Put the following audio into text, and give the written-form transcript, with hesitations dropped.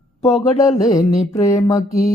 పొగడలేని ప్రేమకి.